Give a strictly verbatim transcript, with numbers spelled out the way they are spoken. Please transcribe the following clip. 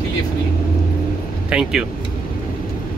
के लिए free. Thank you.